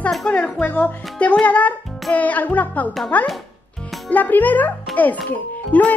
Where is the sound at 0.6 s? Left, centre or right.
Left.